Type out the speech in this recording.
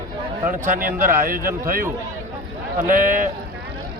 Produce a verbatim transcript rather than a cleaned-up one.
તણછાની અંદર આયોજન થયું અને.